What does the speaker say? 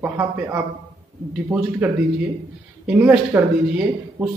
वहाँ पे आप डिपॉजिट कर दीजिए, इन्वेस्ट कर दीजिए।